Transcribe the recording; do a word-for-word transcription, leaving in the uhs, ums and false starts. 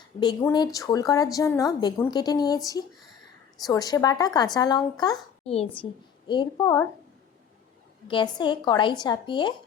বেগুনের ঝোল করার জন্য বেগুন কেটে নিয়েছি, সর্ষে বাটা, কাঁচা লঙ্কা নিয়েছি। এরপর গ্যাসে কড়াই চাপিয়ে।